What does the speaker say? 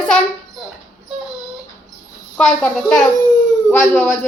सांग काय करतात? करा, वाजवा वाजवा.